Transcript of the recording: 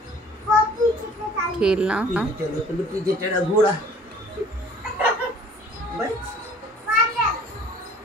खेलना। चलो चलो, पीछे चढ़ा घोड़ा। बस।